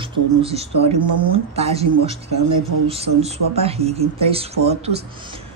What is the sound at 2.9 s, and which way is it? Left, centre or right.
A woman's voice, centre.